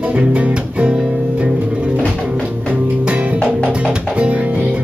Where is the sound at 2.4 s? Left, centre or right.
Right.